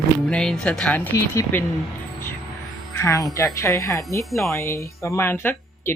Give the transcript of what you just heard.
อยู่ในสถานที่ที่เป็น ห่างจากชายหาดนิดหน่อยประมาณสัก